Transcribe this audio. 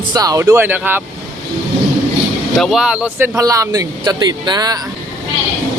เสาร์ด้วยนะครับ แต่ว่ารถเส้นพระราม1จะติดนะฮะ